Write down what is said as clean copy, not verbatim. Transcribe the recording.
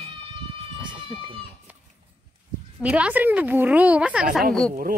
Bilang sering berburu, masa ndak sanggup?